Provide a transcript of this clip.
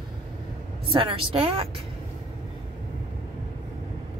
Center stack.